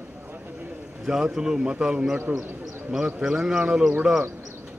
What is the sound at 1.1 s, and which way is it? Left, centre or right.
A man's voice, centre.